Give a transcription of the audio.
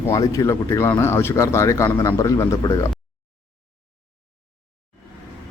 ക്വാളിറ്റിയുള്ള കുട്ടികളാണ്. ആവശ്യക്കാർ താഴെ കാണുന്ന നമ്പറിൽ ബന്ധപ്പെടുക.